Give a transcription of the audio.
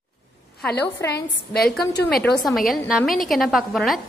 Hello friends, welcome to Metro சமையல். நம்ம இன்னைக்கு என்ன பார்க்க போறோம்னா,